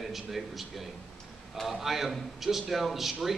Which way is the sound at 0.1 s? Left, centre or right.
Centre.